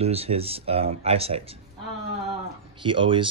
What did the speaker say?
Lose his eyesight. He always